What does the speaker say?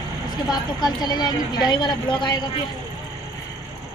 उसके बाद तो कल चले जाएंगे, विदाई वाला ब्लॉग आएगा फिर।